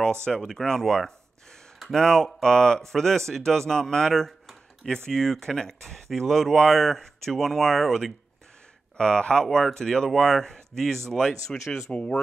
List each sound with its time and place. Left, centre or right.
0.5 s speech: centre
8.9 s speech: centre
11.9 s speech: left